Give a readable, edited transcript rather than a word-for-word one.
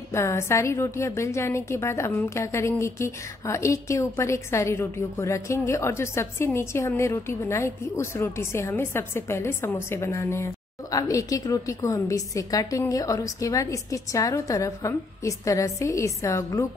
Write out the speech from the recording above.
सारी रोटियां बेल जाने के बाद अब हम क्या करेंगे कि एक के ऊपर एक सारी रोटियों को रखेंगे और जो सबसे नीचे हमने रोटी बनाई थी उस रोटी से हमें सबसे पहले समोसे बनाने हैं। तो अब एक एक रोटी को हम बीच से काटेंगे और उसके बाद इसके चारों तरफ हम इस तरह से इस ग्लू।